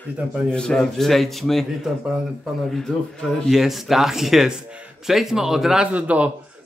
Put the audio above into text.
Witam panie Edwardzie. Przejdźmy. Witam pana widzów. Cześć. Jest, tak jest. Przejdźmy od razu do